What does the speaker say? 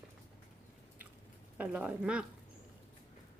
อร่อยมาก